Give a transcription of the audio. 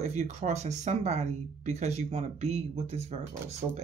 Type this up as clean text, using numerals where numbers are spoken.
If you're crossing somebody because you want to be with this Virgo so bad.